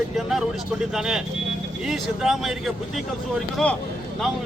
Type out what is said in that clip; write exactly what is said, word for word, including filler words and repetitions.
ರೂಢಿಸಿಕೊಂಡಿದ್ದಾನೆ. ಈ ಸಿದ್ದರಾಮಯ್ಯರಿಗೆ ಬುದ್ಧಿ ಕಲಿಸುವವರೆಗೂ ನಾವು.